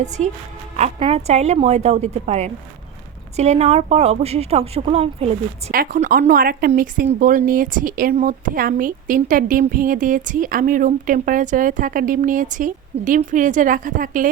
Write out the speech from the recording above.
আপনারা চাইলে ময়দাও দিতে পারেন। চেলে নেওয়ার পর অবশিষ্ট অংশগুলো আমি ফেলে দিচ্ছি। এখন অন্য আরেকটা মিক্সিং বোল নিয়েছি। এর মধ্যে আমি 3টা ডিম ভেঙে দিয়েছি। আমি রুম টেম্পারেচারে থাকা ডিম নিয়েছি। ডিম ফ্রিজে রাখা থাকলে।